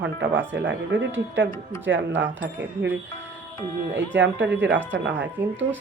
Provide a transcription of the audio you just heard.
ঘন্টা বাসে লাগে, যদি ঠিকঠাক জ্যাম না থাকে, ভিড়, এই জ্যামটা যদি রাস্তা না হয়। কিন্তু।